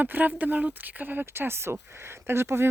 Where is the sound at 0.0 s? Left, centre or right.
Right.